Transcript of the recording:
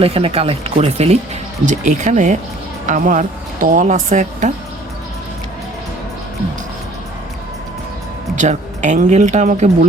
এখানে কালেক্ট করে ফেলি যে এখানে আমার তল আছে একটা, যার অ্যাঙ্গেলটা আমাকে বলে।